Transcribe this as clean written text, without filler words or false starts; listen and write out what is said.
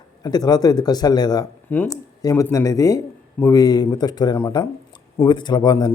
అంటే తర్వాత ఇది కలిసారా లేదా, ఏమవుతుంది అనేది మూవీ మిగతా స్టోరీ అనమాట. మూవీ అయితే చాలా బాగుందండి.